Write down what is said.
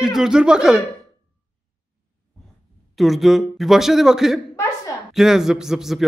Bir durdur bakalım. Durdu. Bir başla hadi bakayım. Başla. Yine zıp zıp zıp.